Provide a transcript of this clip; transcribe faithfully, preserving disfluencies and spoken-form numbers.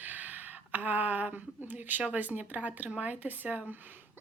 А якщо ви з Дніпра, тримайтеся.